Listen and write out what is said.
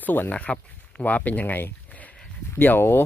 สวนนะครับ ว่าเป็นยังไง เดี๋ยว